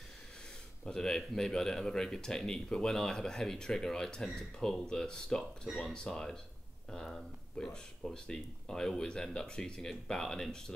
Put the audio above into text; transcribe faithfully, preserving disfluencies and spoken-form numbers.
I don't know, maybe I don't have a very good technique, but when I have a heavy trigger, I tend to pull the stock to one side, um, which Right. obviously I always end up shooting about an inch to